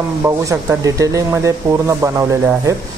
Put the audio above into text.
बघू शकता, डिटेलिंगमध्ये पूर्ण बनवलेले आहेत.